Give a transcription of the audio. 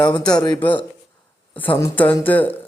രണ്ടാമത്തെ അറിയിപ്പ്, സംസ്ഥാനത്ത്